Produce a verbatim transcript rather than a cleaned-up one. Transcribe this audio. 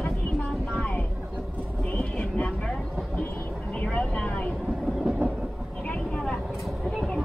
Hachimanmae. Station number E zero nine. 左側すべての。